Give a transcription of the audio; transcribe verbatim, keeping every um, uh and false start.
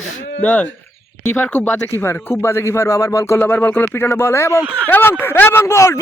না, কিপার খুব বাজে কিপার, খুব বাজে কিপার। আবার বল করলো, আবার বল করলো, পিটানো বল এবং এবং এবং বল।